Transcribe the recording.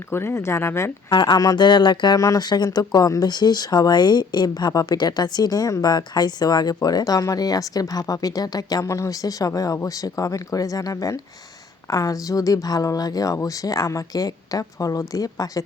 করে জানাবেন। আর আমাদের এলাকার মানুষরা কিন্তু কম বেশি সবাই এই ভাপা পিঠাটা চিনে বা খাইছেও আগে পরে। তো আমার এই আজকের ভাপা পিঠাটা কেমন হয়েছে সবাই অবশ্যই কমেন্ট করে জানাবেন। আর যদি ভালো লাগে অবশ্যই আমাকে একটা ফলো দিয়ে পাশে।